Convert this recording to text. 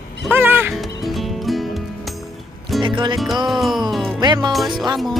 Hola. Let's go, let's go. Vamos, vamos.